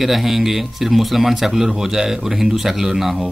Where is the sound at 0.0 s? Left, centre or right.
Centre.